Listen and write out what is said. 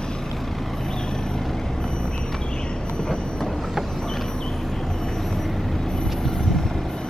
(no speech)